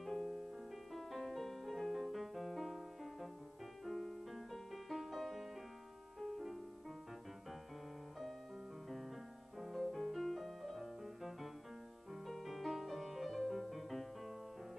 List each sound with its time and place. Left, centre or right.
0.0 s music: centre
9.6 s music: centre